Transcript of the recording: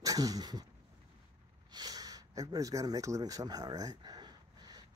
Everybody's got to make a living somehow, right?